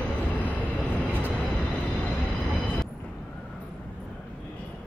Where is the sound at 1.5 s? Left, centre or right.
Centre.